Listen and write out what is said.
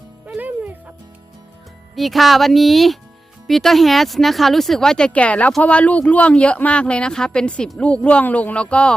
ไปเริ่มเลยครับ ดีค่ะวันนี้ ปีเตอร์แฮชนะคะ รู้สึกว่าจะแก่แล้วเพราะว่าลูกร่วงเยอะมากเลยนะคะ เป็น10ลูกร่วงลงแล้วก็